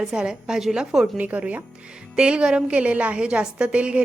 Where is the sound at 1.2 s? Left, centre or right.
Right.